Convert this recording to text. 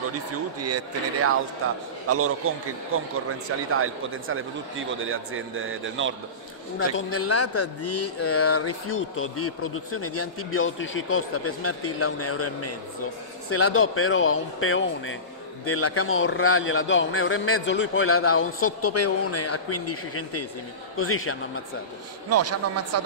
Rifiuti e tenere alta la loro concorrenzialità e il potenziale produttivo delle aziende del nord. Una tonnellata di rifiuto di produzione di antibiotici costa per Smartilla 1,5 euro. Se la do però a un peone della camorra, gliela do a 1,5 euro, lui poi la dà a un sottopeone a 15 centesimi. Così ci hanno ammazzato. No, ci hanno ammazzato.